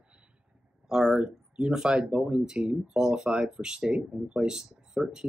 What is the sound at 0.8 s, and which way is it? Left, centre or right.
Speech, centre.